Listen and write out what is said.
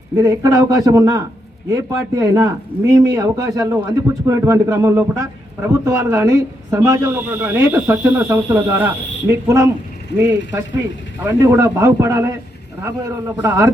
మీరు ఎక్కడ అవకాశం ఉన్నా, ఏ పార్టీ అయినా మీ మీ అవకాశాలను అందిపుచ్చుకునేటువంటి క్రమంలో కూడా ప్రభుత్వాలు కానీ సమాజంలో ఉన్నటువంటి అనేక స్వచ్ఛంద సంస్థల ద్వారా మీ కులం, మీ కష్టి అవన్నీ కూడా బాగుపడాలి. రాబోయే రోజుల్లో కూడా.